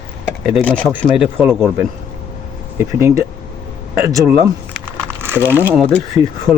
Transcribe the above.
এ দেখবেন সবসময় এটা ফলো করবেন। এই ফিটিংটা জুড়লাম, তারপর আমাদের ফলো।